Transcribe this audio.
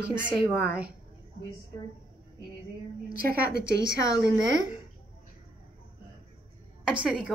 You can see why. Check out the detail in there. Absolutely